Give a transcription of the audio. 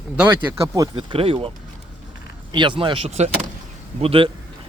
Давайте я капот відкрию вам. Я знаю, що це буде.